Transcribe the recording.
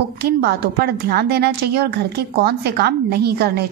किन बातों पर ध्यान देना चाहिए और घर के कौन से काम नहीं करने।